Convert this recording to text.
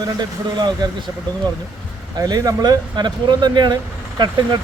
രണ്ട് എപ്പിസോഡുകൾ ആൾക്കാർക്ക് ഇഷ്ടപ്പെട്ടു എന്ന് പറഞ്ഞു. അതിൽ നമ്മൾ മനഃപൂർവ്വം തന്നെയാണ് കട്ടും.